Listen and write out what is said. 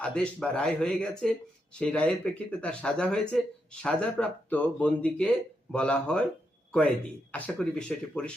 আদেশ বা রায় হয়ে গেছে, সেই রায়ের প্রেক্ষিতে তার সাজা হয়েছে, সাজাপ্রাপ্ত বন্দীকে বলা হয় কয়েদি। আশা করি বিষয়টি পরিষ্কার।